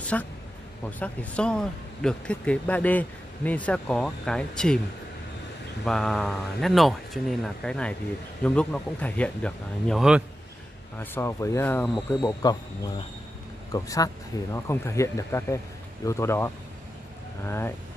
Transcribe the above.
Sắc, màu sắc thì do được thiết kế 3D nên sẽ có cái chìm và nét nổi, cho nên là cái này thì nhôm đúc nó cũng thể hiện được nhiều hơn so với một cái bộ cổng sắt thì nó không thể hiện được các cái yếu tố đó. Đấy.